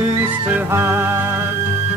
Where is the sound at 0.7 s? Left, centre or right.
Right.